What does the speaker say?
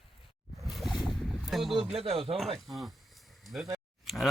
દૂધ લેતા આવ્યો છો ભાઈ? હા. લેતા.